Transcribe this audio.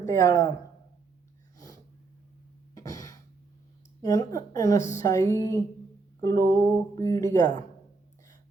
Patiala. Encyclopedia.